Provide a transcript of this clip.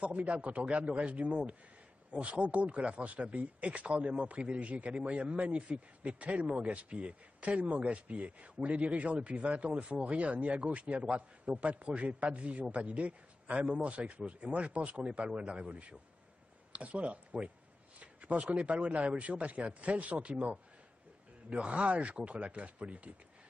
Formidable quand on regarde le reste du monde. On se rend compte que la France est un pays extraordinairement privilégié, qui a des moyens magnifiques, mais tellement gaspillés, tellement gaspillés, où les dirigeants depuis 20 ans ne font rien, ni à gauche ni à droite, n'ont pas de projet, pas de vision, pas d'idée. À un moment, ça explose. Et moi, je pense qu'on n'est pas loin de la révolution. À ce moment-là? Oui. Je pense qu'on n'est pas loin de la révolution parce qu'il y a un tel sentiment de rage contre la classe politique.